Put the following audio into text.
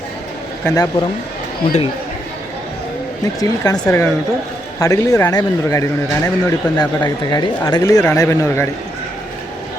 ಕಂದಾಪುರಂ Mundrigi. Next ಇಲ್ಲಿ ಕಾಣಿಸ್ತಾ ಇರೋ ಗಾಡಿ ಉಂಟು ಹಡಗಲಿ ರಾಣೆಬೆನ್ನೂರು ಗಾಡಿ ನೋಡಿ. ರಾಣೆಬೆನ್ನೂರು ಡಿಪೋಯಿಂದ ಆಪರೇಟ್ ಆಗುತ್ತೆ ಗಾಡಿ, ಹಡಗಲಿ ರಾಣೆಬೆನ್ನೂರು ಗಾಡಿ.